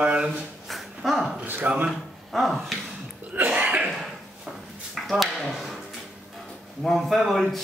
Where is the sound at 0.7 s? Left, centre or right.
Centre.